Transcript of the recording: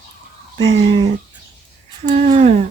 8 5